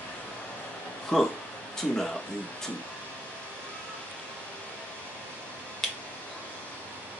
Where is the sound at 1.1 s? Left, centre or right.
Centre.